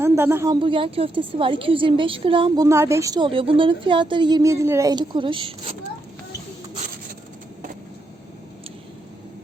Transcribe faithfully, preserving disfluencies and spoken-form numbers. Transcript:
Dana hamburger köftesi var. iki yüz yirmi beş gram. Bunlar beşli oluyor. Bunların fiyatları yirmi yedi lira elli kuruş.